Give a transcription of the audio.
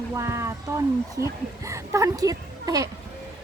วาต้นคิด ต้นคิดเตะ